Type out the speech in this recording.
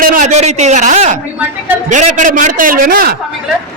ಅದೇ ರೀತಿ ಇದಾರಾ? ಬೇರೆ ಕಡೆ ಮಾಡ್ತಾ ಇಲ್ವೇನಾ? ಸ್ವಾಮಿಗಳೇ.